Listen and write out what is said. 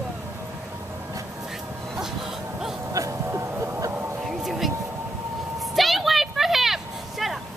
What are you doing? Stay away from him! Shut up.